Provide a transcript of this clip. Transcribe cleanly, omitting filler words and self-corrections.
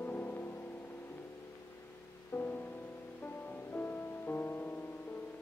(no speech)